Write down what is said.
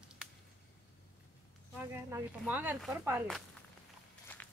வாங்க, நாங்கள் இப்போ மாங்காய் இருக்க போகிறோம் பாருங்கள்.